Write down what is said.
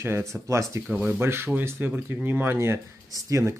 Получается пластиковое большое, если обратить внимание, стены.